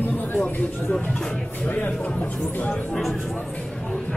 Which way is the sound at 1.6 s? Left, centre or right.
Left.